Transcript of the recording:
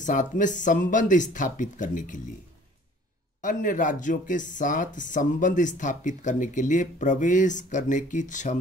साथ में संबंध स्थापित करने के लिए, अन्य राज्यों के साथ संबंध स्थापित करने के लिए प्रवेश करने की